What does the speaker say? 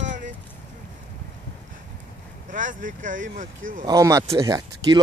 Razlika ima kilo. O ma kilo.